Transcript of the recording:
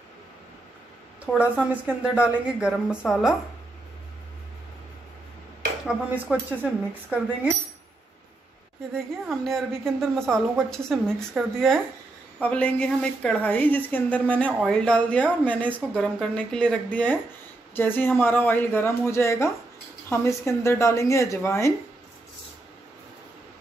थोड़ा सा हम इसके अंदर डालेंगे गरम मसाला। अब हम इसको अच्छे से मिक्स कर देंगे। ये देखिए, हमने अरबी के अंदर मसालों को अच्छे से मिक्स कर दिया है। अब लेंगे हम एक कढ़ाई जिसके अंदर मैंने ऑयल डाल दिया और मैंने इसको गर्म करने के लिए रख दिया है। जैसे ही हमारा ऑयल गर्म हो जाएगा हम इसके अंदर डालेंगे अजवाइन।